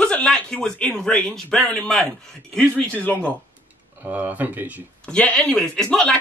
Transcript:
Wasn't like he was in range, bearing in mind, whose reach is longer? I think Gaethje. Yeah, anyways, it's not like